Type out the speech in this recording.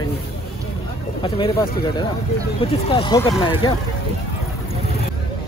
अच्छा मेरे पास टिकट है ना, कुछ इसका शो करना है क्या?